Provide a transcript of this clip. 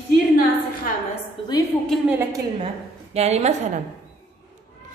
كثير ناس خامس بضيفوا كلمة لكلمة، يعني مثلا.